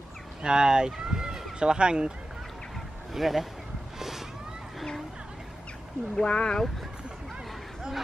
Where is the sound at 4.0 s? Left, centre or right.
Centre.